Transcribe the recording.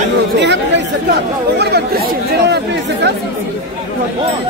They have to pay zakat. But what about Christians? They don't have to pay zakat?